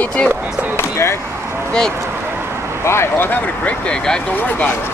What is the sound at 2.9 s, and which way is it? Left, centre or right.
Speech, left.